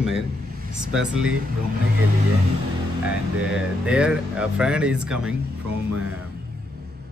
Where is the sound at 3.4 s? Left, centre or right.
Centre.